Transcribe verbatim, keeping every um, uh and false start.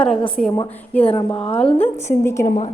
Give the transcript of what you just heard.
ரகசியமா. இதை நம்ம ஆழ்ந்து சிந்திக்கணுமா.